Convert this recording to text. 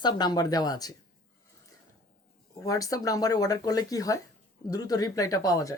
WhatsApp number দেওয়া আছে। WhatsApp নাম্বারে অর্ডার করলে কি হয়, দ্রুত রিপ্লাইটা পাওয়া যায়।